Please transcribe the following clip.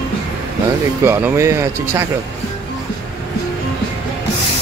Đấy, thì cửa nó mới chính xác được.